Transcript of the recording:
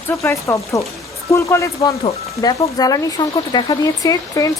প্রায় স্তব্ধ, school college বন্ধ, ব্যাপক জ্বালানি সংকট দেখা দিয়েছে। ট্রেন।